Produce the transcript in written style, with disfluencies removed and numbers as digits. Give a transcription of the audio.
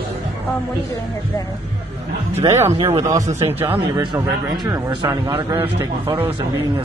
What are you doing here today? Today I'm here with Austin St. John, the original Red Ranger, and we're signing autographs, taking photos, and meeting.